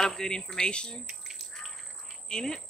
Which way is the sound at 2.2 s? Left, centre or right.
Centre.